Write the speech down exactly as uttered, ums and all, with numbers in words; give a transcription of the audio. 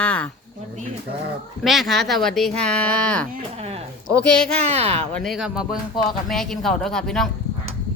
สวัสดีครับ แม่คะสวัสดีค่ะ โอเคค่ะ วันนี้ก็มาเบิ้งพ่อกับแม่กินข้าวด้วยค่ะพี่น้อง